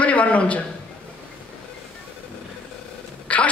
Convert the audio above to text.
पनि भन्नुहुन्छ। खास।